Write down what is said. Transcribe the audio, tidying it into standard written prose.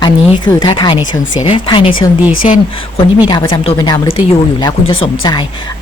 อันนี้คือถ้าทายในเชิงเสียถ้าทายในเชิงดี เช่น คนที่มีดาวประจำตัวเป็นดาวมฤตยูอยู่แล้วคุณจะสมใจ